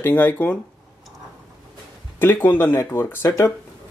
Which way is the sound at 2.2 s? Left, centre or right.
Left.